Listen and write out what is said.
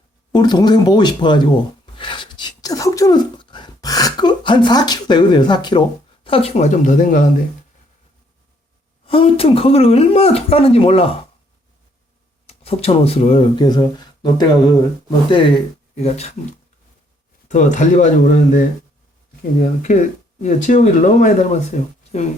우리 동생 보고 싶어가지고. 그래서 진짜 석촌호수 막 한 4km 되거든요. 4km. 4km가 좀 더 된 것 같은데. 아무튼 그거를 얼마나 돌았는지 몰라. 석촌호수를. 그래서 롯데가 참 더 달리가지고 그러는데, 이제 지영이를 너무 많이 닮았어요. 지영이.